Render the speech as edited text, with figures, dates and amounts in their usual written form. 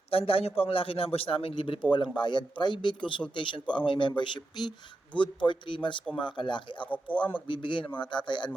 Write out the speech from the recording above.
Tandaan niyo po ang lucky numbers namin, libre po, walang bayad. Private consultation po ang may membership fee. Good for 3 months po, mga kalaki. Ako po ang magbibigay ng mga tatayaan.